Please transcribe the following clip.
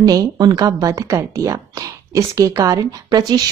ने उनका वध कर दिया। इसके कारण।